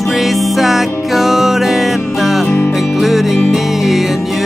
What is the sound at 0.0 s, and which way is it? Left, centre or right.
Music, centre.